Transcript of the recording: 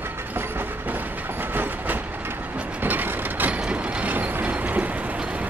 (no speech)